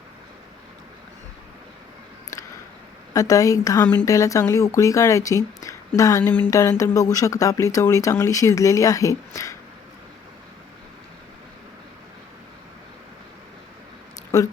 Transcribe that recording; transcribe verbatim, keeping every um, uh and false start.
आता एक दहा मिनिटाला चांगली उकळी काढायची. दहा मिनिटानंतर बघू शकता आपली चवळी चांगली शिजलेली आहे.